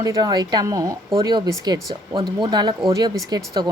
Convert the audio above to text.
ನೋಡಿರೋ item Oreo biscuits. ಒಂದು 3-4 Oreo biscuits.